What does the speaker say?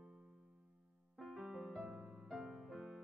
(no speech)